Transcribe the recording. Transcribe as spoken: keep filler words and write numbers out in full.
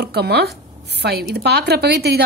Comma five. இது பாக்குறப்பவே தெரியுது.